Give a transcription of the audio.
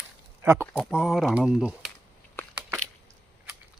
এক অপার আনন্দ।